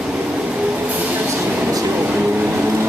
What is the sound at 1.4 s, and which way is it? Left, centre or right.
Vehicle, right.